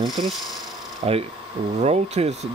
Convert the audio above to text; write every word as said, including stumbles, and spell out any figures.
I rotate.